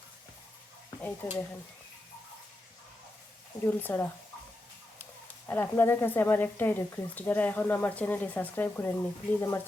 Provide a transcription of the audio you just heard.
এই তো দেখেন, জুল ছাড়া। আর আপনাদের কাছে আমার একটাই রিকোয়েস্ট, যারা এখনও আমার চ্যানেলটি সাবস্ক্রাইব করেননি, প্লিজ আমার।